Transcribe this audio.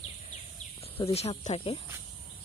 যদি সাপ থাকে।